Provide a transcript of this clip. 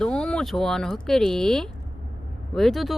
너무 좋아하는 흑베리 외두두.